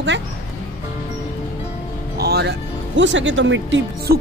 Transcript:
गए। और हो सके तो मिट्टी सूख।